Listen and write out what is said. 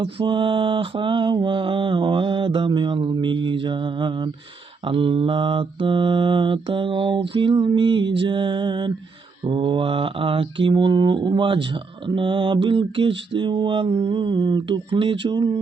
وعدم الميزان ألا تطغوا في الميزان وأقيموا الوزن بالقسط ولا تخسروا.